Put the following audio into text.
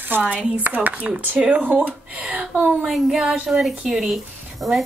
Fine, he's so cute too. Oh my gosh, what a cutie.